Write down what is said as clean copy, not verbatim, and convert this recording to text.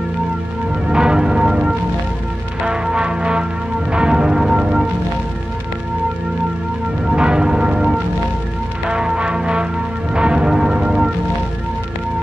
(no speech)